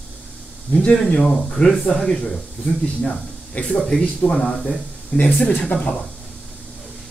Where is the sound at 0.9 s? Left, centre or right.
Centre.